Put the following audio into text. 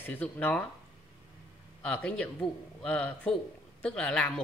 Sử dụng nó ở cái nhiệm vụ phụ, tức là làm một.